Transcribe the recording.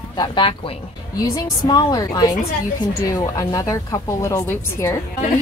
that back wing. Using smaller lines, you can do another couple little loops here.